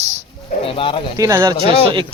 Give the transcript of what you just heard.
3600.